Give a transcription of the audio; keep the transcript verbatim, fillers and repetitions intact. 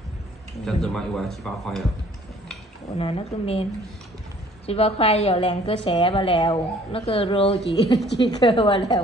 这样子卖一碗七八块啊。我拿那个面，七八块有两个蛇罢了，那个肉几几个罢了。